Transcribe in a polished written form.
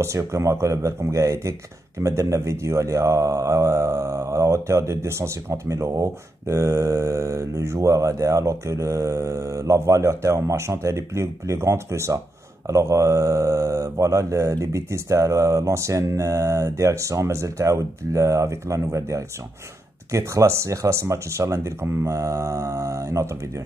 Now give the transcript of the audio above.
Dossier كما على بالكم كاع كيما درنا فيديو عليها à hauteur de 250 000 euros le joueur هذا, alors que la valeur تاعو marchande, elle est plus grande que ça. Alors voilà les bêtises تاع l'ancienne direction مازال تعاود avec la nouvelle direction. كي يخلص الماتش ان شاء الله ندير لكم une autre vidéo.